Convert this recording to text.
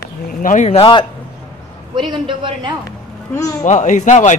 No, you're not. What are you going to do about it now? Well, he's not my